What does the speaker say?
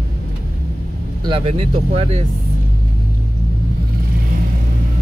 La Benito Juárez.